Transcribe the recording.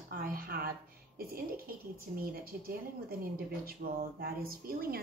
I have is indicating to me that you're dealing with an individual that is feeling